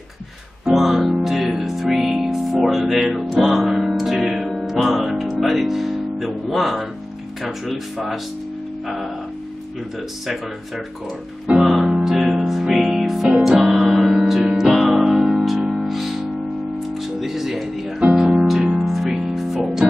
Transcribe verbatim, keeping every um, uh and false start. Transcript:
One, two, three, four, and then one, two, one, two. But it, the one, it comes really fast uh, in the second and third chord. One, two, three, four, one, two, one, two. So this is the idea. Two, three, four.